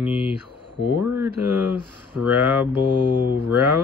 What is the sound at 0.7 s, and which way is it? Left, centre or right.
Speech, left.